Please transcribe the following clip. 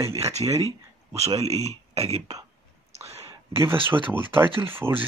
اختياري وسؤال إيه؟ أجب. Give a suitable title for this.